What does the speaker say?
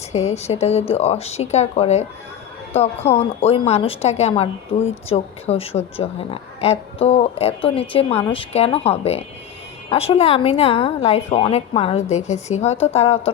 সেটা যদি অস্বীকার করে, তখন ওই মানুষটাকে আমার দুই চোখেও সহ্য হয় না। এত এত নিচে মানুষ কেন হবে? আসলে আমি না লাইফে অনেক মানুষ দেখেছি, হয়তো তারা অত।